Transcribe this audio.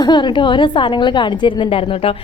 പറഞ്ഞിട്ട് ഓരോ സാധനങ്ങൾ കാണിച്ചു തരുന്നുണ്ടായിരുന്നു കേട്ടോ.